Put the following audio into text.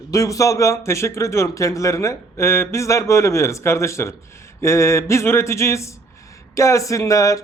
Duygusal bir an. Teşekkür ediyorum kendilerine. Bizler böyle bir yeriz kardeşlerim. Biz üreticiyiz. Gelsinler.